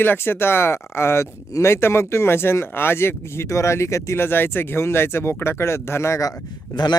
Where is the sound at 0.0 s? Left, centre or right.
Left.